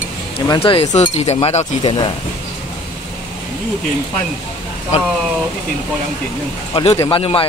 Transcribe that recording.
你们这里是几点卖到几点的？ 6点半到1点多2点这样。哦，6点半就卖。